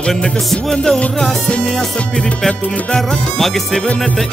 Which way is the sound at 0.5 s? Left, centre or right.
Centre.